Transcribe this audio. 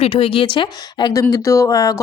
হয়ে গিয়েছে একদম কিন্তু।